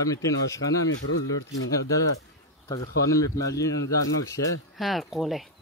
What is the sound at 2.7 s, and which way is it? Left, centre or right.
Speech, left.